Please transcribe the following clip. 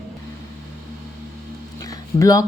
Block.